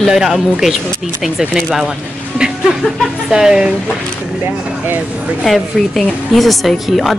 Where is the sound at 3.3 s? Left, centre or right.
Centre.